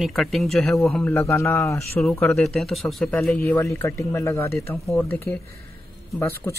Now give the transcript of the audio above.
Cutting जो है वो हम लगाना शुरू कर देते हैं। तो सबसे पहले ये वाली कटिंग मैं लगा देता हूँ और देखिए बस कुछ।